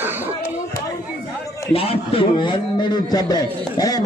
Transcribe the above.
Last 1 minute.